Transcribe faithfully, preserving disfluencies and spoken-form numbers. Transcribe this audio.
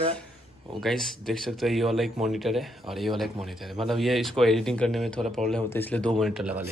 Guys देख सकते हो ये वाला एक मॉनिटर है और ये वाला एक मॉनिटर है, मतलब ये इसको एडिटिंग करने में थोड़ा प्रॉब्लम होता है, इसलिए दो मॉनिटर लगा लिया।